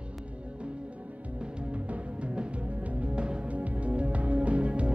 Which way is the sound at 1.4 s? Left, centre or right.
Right.